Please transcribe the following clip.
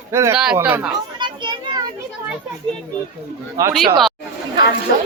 না, একটাও না। আচ্ছা।